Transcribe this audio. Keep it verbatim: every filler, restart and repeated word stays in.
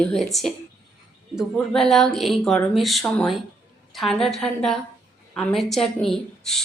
হয়েছে। দুপুরবেলা এই গরমের সময় ঠান্ডা ঠান্ডা আমের চাটনি।